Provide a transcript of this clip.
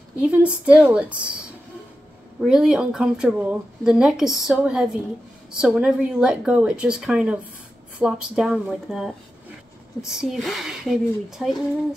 Even still, it's really uncomfortable. The neck is so heavy, so whenever you let go, it just kind of flops down like that. Let's see if maybe we tighten this.